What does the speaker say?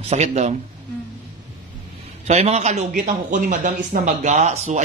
Sakit daw. So ay mga kalugit, ang kuko ni Madam is namaga. So